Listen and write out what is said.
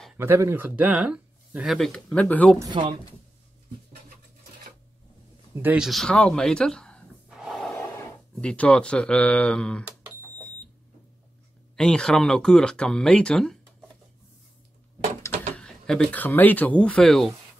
Wat heb ik nu gedaan? Nu heb ik met behulp van deze schaalmeter, die tot 1 gram nauwkeurig kan meten, heb ik gemeten hoeveel